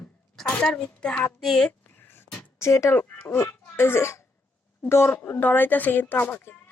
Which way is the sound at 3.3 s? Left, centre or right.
Left.